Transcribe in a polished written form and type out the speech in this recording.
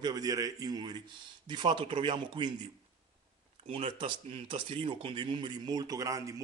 A vedere i numeri. Di fatto troviamo quindi un tastierino con dei numeri molto grandi,